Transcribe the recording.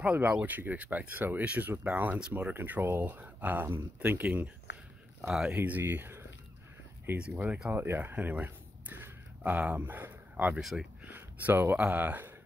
Probably about what you could expect. So issues with balance, motor control, thinking, hazy, what do they call it? Yeah, anyway, obviously. So,